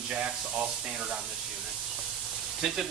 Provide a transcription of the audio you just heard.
Jacks, all standard on this unit. Tinted.